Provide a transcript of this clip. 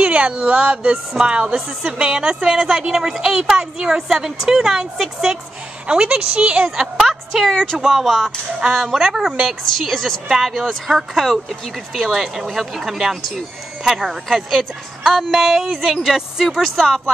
Cutie, I love this smile. This is Savannah. Savannah's ID number is A5072966, and we think she is a Fox Terrier Chihuahua. Whatever her mix, she is just fabulous. Her coat, if you could feel it, and we hope you come down to pet her because it's amazing, just super soft.